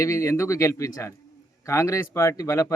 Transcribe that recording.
ఎందుకు గెలిపించాలి? కాంగ్రెస్ పార్టీ.